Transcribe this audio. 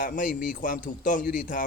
ไม่มีความถูกต้องยุติธรรม